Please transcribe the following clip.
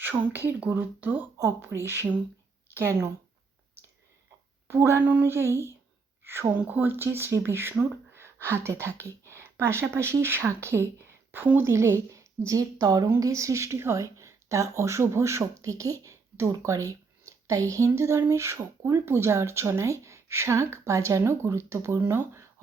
শঙ্খের গুরুত্ব অপরিসীম কেন? পুরাণ অনুযায়ী শঙ্খ হচ্ছে শ্রী বিষ্ণুর হাতে থাকে। পাশাপাশি শাঁখে ফুঁ দিলে যে তরঙ্গের সৃষ্টি হয় তা অশুভ শক্তিকে দূর করে। তাই হিন্দু ধর্মের সকল পূজা অর্চনায় শাঁখ বাজানো গুরুত্বপূর্ণ।